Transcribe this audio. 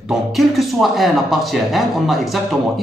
Donc, quel que soit n appartient à n, on a exactement.